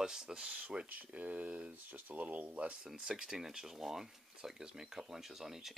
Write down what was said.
Plus the switch is just a little less than 16 inches long, so it gives me a couple inches on each